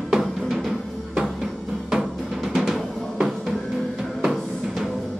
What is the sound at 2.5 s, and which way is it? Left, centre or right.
Drum, centre.